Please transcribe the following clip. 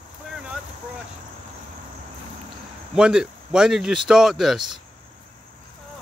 Clearing out the brush. When did you start this?